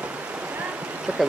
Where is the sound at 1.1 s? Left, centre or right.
Right.